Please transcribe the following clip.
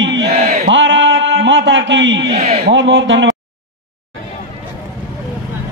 भारत माता की। बहुत बहुत धन्यवाद।